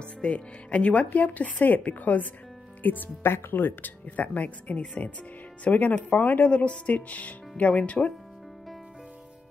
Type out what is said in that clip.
There, and you won't be able to see it because it's back looped, if that makes any sense. So we're going to find a little stitch, go into it.